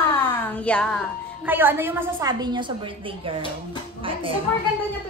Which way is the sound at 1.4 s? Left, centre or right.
Centre.